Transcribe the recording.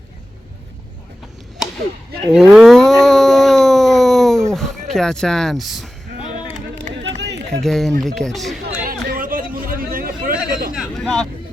Oh, Kya chance! Again wicket.